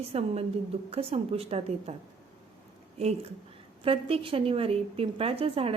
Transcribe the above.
संबंधित दुःख संपुष्टात येतात. 1. प्रत्येक शनिवारी पिंपळाच्या झाडा.